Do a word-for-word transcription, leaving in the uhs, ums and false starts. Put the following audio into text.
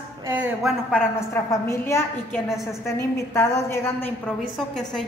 Eh, bueno, para nuestra familia y quienes estén invitados, llegan de improviso, qué sé.